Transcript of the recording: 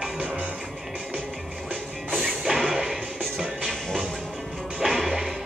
Wait, 3, 2, und.